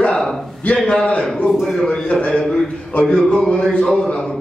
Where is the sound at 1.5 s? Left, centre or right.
Centre.